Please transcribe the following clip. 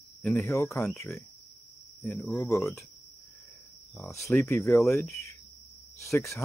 In the hill country, in Ubud, a sleepy village, 600.